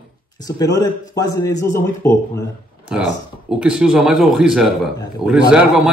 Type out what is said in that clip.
O superior é quase, eles usam muito pouco, né? O que se usa mais é o Reserva. O Reserva é o